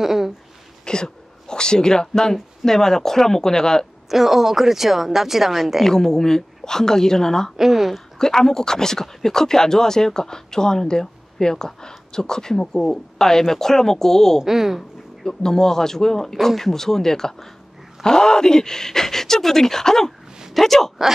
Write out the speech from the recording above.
그래서 혹시 여기라 난 내 맞아 콜라 먹고 내가 그렇죠. 납치당한데. 이거 먹으면 환각이 일어나나? 그 안 먹고 가만히 있을까? 왜 커피 안 좋아하세요? 그러니까 좋아하는데요. 왜요? 그러니까 저 커피 먹고 콜라 먹고 넘어와가지고요. 이 커피 무서운데 그러니까 아, 되게 쭉 부둥이 하나 됐죠?